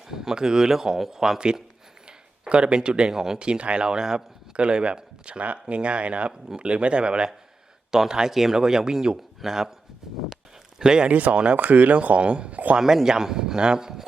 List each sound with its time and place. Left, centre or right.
0.1 s speech: centre
2.5 s speech: right
4.5 s speech: right
7.9 s speech: centre
10.8 s speech: centre
11.1 s speech: right
12.7 s speech: centre